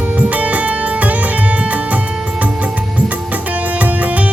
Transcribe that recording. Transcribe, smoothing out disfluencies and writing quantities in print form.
(no speech)